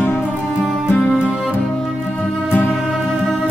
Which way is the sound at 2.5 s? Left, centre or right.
Left.